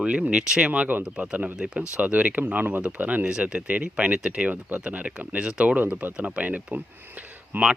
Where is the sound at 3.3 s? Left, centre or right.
Centre.